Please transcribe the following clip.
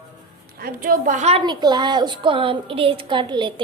अब जो बाहर निकला है उसको हम इरेज कर लेते।